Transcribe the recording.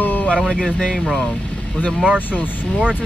I don't want to get his name wrong. Was it Marshall Schwartz or